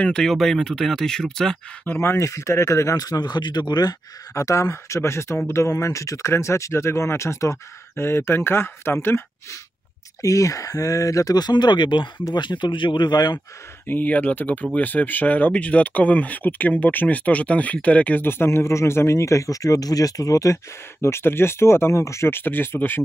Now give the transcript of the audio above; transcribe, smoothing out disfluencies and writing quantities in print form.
Tej obejmy tutaj na tej śrubce. Normalnie filterek elegancko nam wychodzi do góry, a tam trzeba się z tą obudową męczyć, odkręcać, dlatego ona często pęka w tamtym. I dlatego są drogie, bo właśnie to ludzie urywają i ja dlatego próbuję sobie przerobić. Dodatkowym skutkiem ubocznym jest to, że ten filterek jest dostępny w różnych zamiennikach i kosztuje od 20 zł do 40, a tamten kosztuje od 40 do 80.